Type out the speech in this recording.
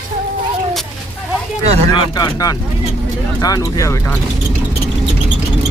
টান টান টান টান, উঠে যাবে, টান।